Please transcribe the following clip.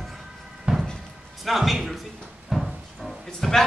It's not me, Ruthie. It's the